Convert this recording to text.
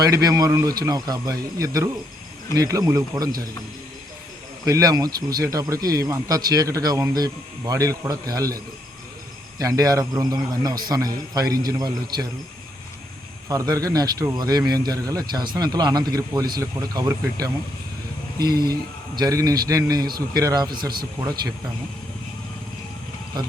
పైడి భీమవరం నుండి వచ్చిన ఒక అబ్బాయి, ఇద్దరు నీటిలో మునిగిపోవడం జరిగింది. వెళ్ళాము, చూసేటప్పటికి అంతా చీకటిగా ఉంది, బాడీలు కూడా తేలలేదు. ఎన్డీఆర్ఎఫ్ బృందం ఇవన్నీ వస్తున్నాయి, ఫైర్ ఇంజిన్ వాళ్ళు వచ్చారు. ఫర్దర్గా నెక్స్ట్ ఉదయం ఏం జరగాలో చేస్తాం. ఇంతలో అనంతగిరి పోలీసులకు కూడా కబురు పెట్టాము. ఈ జరిగిన ఇన్సిడెంట్ని సుపీరియర్ ఆఫీసర్స్ కూడా చెప్పాము.